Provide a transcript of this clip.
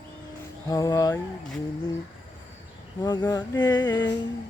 হাওয়ায় দুলু বাগানে।